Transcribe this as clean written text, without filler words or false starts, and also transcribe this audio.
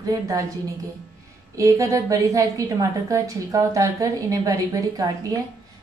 दालचीनी के। एक अदद बड़ी साइज़ की टमाटर का छिलका उतार कर इन्हें बारीक बारीक काट लिया है।